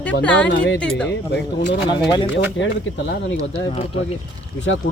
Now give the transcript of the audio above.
ಬಂದವ್ರು ನಾವೇ ಇದ್ವಿ, ಬೈಕ್ ತೊಗೊಂಡವ್ರು ನಾವೇ ಇದ್ವಿ. ಅವತ್ತು ಹೇಳ್ಬೇಕಿತ್ತಲ್ಲ ನನಗೆ ಒತ್ತಾಯಪೂರ್ವಕವಾಗಿ ವಿಷ.